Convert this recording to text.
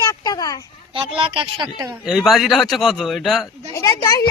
1 টাকা। 1,00,101 টাকা। এই বাজিটা হচ্ছে কত? এটা? এটা 10।